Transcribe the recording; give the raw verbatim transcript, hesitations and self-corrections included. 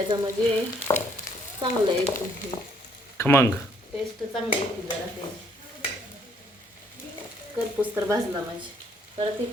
म्हणजे चांगलं येतं. खमंग. टेस्ट चांगली येते जरा त्याची. करपूस तर भाजला म्हणजे परत.